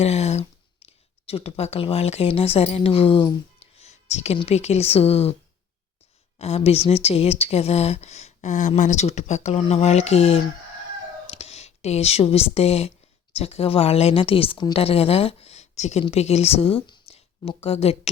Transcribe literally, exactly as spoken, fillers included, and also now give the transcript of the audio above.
చుట్టుపక్కల వాళ్ళకైనా సరే నువ్వు chicken pickles business చేయొచ్చు కదా. మన చుట్టుపక్కల ఉన్న వాళ్ళకి టేస్ట్ చూపిస్తే చక్కగా వాళ్ళైనా తీసుకుంటారు కదా చికెన్ పికిల్స్. ముక్క గట్టి.